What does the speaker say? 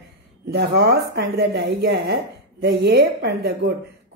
The horse and the tiger, the ape and the goat.